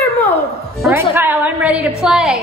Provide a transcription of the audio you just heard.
Mode. All right, Kyle, I'm ready to play.